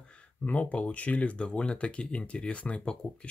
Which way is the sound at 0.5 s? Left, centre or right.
Left.